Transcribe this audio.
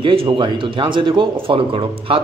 Engage होगा ही। तो ध्यान से देखो और फॉलो करो। हाथ।